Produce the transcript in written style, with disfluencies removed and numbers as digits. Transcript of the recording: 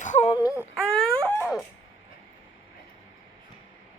Pull me out.